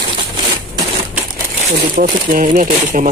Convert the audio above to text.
Untuk produknya ini ada tiga.